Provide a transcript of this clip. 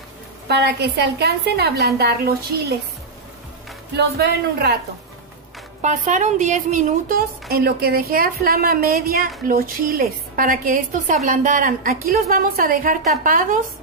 Para que se alcancen a ablandar los chiles. Los veo en un rato. Pasaron 10 minutos en lo que dejé a flama media los chiles para que estos se ablandaran. Aquí los vamos a dejar tapados.